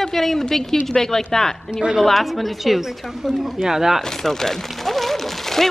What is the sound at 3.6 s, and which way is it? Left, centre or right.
Speech, centre.